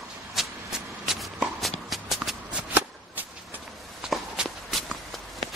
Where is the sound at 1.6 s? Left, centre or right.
Centre.